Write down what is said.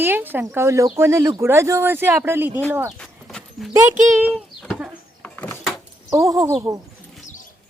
શંકા લોકોને લુગડો જોવો છે આપણો લીધેલો. ડેકી, ઓહો હો હો.